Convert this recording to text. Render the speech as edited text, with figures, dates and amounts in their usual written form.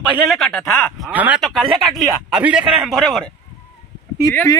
पहले नहीं काटा था, हमारा तो कल ही काट लिया, अभी देख रहे हैं भोरे भोरे।